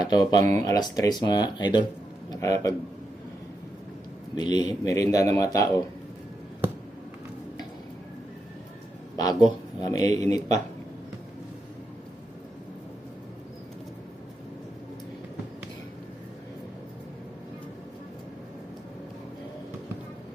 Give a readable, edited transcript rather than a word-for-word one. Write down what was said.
Ito pang alas 3 mga idol, para pag bili merinda ng mga tao. Bago, may init pa.